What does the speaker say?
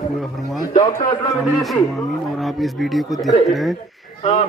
पूरा फरमाए, आमीन। और आप इस वीडियो को देखते रहें।